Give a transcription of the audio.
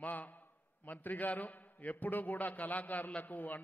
మా మంత్రి గారు ఎప్పుడూ కూడా కళాకారులకు.